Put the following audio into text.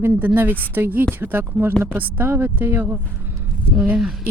Він навіть стоїть, отак можна поставити його.